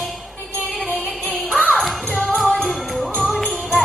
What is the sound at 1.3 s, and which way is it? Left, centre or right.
Music, centre.